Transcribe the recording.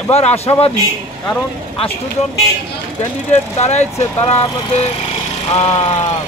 এবার আশাবাদী, কারণ 8 জন ক্যান্ডিডেট দাঁড়াইছে, তারা আমাদের।